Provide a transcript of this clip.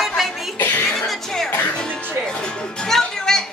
Baby, get in the chair. Get in the chair. He'll do it.